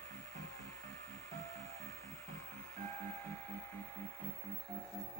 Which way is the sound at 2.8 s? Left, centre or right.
Left.